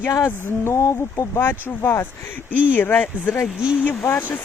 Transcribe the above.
Я знову побачу вас, і зрадіє ваше.